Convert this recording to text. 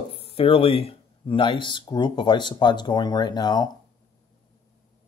Fairly nice group of isopods going right now.